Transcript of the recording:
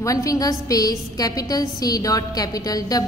One finger space capital C dot capital W.